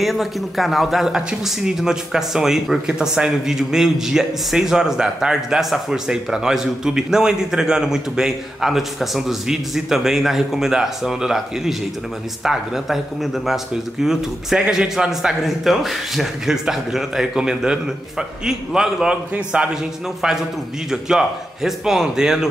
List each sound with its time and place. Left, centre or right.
0.0 s a man's voice: centre
19.3 s a man's voice: right
19.7 s speech: centre